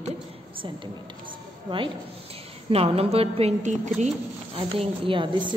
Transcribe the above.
Centimeters, right? Now number 23, I think, yeah, this